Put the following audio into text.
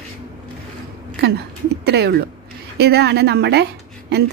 കണ്ടോ, ഇത്രയേ ഉള്ളൂ. ഇതാണ് നമ്മുടെ.